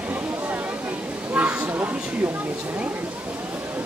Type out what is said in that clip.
Deze zal ook niet zo jong meer zijn.